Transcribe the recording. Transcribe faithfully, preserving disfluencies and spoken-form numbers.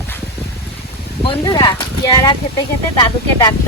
বন্ধুরা, পেয়ারা খেতে খেতে দাদুকে ডাকতে।